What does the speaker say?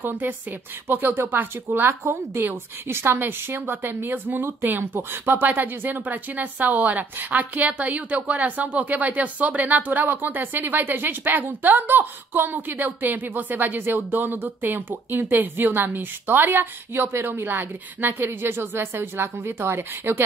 Acontecer, porque o teu particular com Deus está mexendo até mesmo no tempo. Papai está dizendo para ti nessa hora, aquieta aí o teu coração, porque vai ter sobrenatural acontecendo e vai ter gente perguntando como que deu tempo, e você vai dizer: o dono do tempo interviu na minha história e operou um milagre. Naquele dia Josué saiu de lá com vitória. Eu quero